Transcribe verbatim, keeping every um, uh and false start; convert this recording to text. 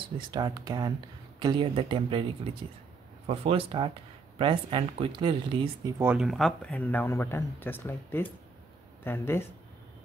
Restart can clear the temporary glitches. For force start, press and quickly release the volume up and down button just like this, then this.